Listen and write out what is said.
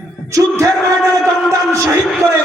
যুদ্ধের ময়দানে দমদান শহীদ করে।